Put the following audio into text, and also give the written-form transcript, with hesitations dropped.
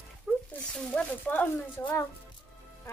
Ooh, there's some web at bottom as well.